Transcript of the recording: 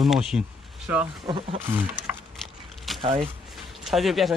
闹心。是吧？嗯。它就变成。